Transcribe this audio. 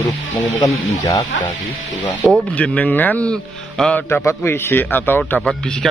Mengumpulkan menjaga gitu, Kak. Oh, jenengan dapat WC atau dapat bisikan.